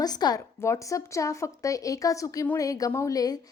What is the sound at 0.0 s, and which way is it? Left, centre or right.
Speech, left.